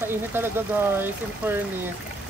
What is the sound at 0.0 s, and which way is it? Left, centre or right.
Speech, centre.